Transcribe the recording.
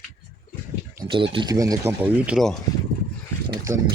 Tamte lotniki będę kąpał jutro. A tam.